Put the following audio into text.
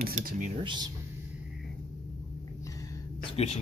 Centimeters. Scooching.